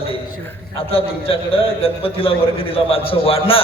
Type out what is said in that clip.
आता तुमच्याकडं गणपतीला वर्गणीला माणसं वाढणार.